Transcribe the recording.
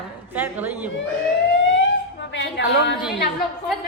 แฟนก็เลยยิ้ม อารมณ์ดี รับลมคม